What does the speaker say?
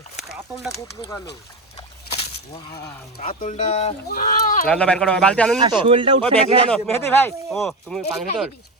কাতলটা কত গেল? কাতলটা। লাল বের করো, বালতি আনুন তো। শোলটা উঠছে। ওই ব্যাগ নিয়ে আনো মেহেদি ভাই। ও তুমি পানির ভেতর।